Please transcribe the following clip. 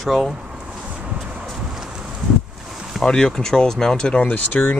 Control. Audio controls mounted on the steering